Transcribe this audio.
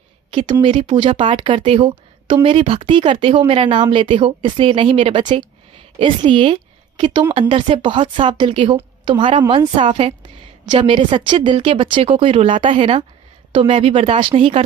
कि तुम मेरी पूजा पाठ करते हो, तुम मेरी भक्ति करते हो, मेरा नाम लेते हो, इसलिए नहीं मेरे बच्चे, इसलिए कि तुम अंदर से बहुत साफ दिल के हो, तुम्हारा मन साफ है। जब मेरे सच्चे दिल के बच्चे को कोई रुलाता है ना, तो मैं भी बर्दाश्त नहीं करता।